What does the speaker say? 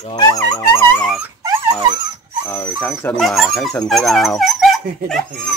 Rồi. Kháng sinh mà, kháng sinh phải đau.